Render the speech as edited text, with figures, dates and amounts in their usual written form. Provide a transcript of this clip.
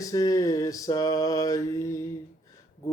Sai.